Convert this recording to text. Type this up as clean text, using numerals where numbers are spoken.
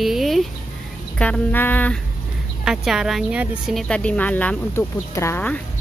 Karena acaranya di sini tadi malam untuk putra.